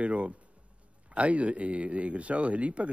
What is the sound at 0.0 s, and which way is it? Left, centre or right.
Speech, right.